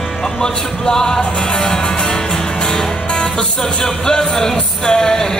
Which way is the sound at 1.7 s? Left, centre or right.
Left.